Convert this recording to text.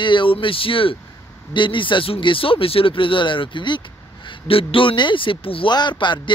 Au monsieur Denis Sassou Nguesso, monsieur le président de la République, de donner ses pouvoirs par